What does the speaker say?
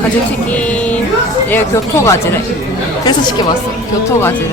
가지튀김. 얘가 교토가지래. 그래서 시켜봤어. 교토가지래.